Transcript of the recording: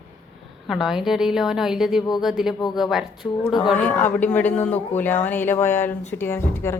കണ്ടോ, അതിന്റെ ഇടയിൽ അവൻ അതിലതി പോകുക അതിലെ പോകുക വരച്ചൂട് കളി. അവിടെ ഇവിടെ ഒന്നും നോക്കൂല. അവൻ അതിലെ പോയാലും ചുറ്റിക്കറങ്ങി ചുറ്റിക്കറങ്ങി.